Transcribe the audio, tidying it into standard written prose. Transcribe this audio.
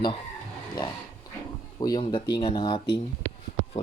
No. Yan. Po yung datingan ng ating.